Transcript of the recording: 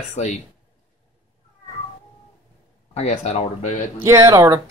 Let's see. I guess that ought to do it. Yeah, it ought to.